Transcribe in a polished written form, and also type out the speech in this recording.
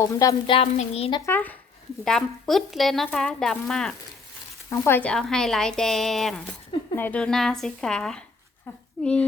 ผมดำๆอย่างนี้นะคะ ดำปึ๊ดเลยนะคะดำมาก น้องพลอยจะเอาไฮไลท์แดงไหนดูหน้าสิคะ นี่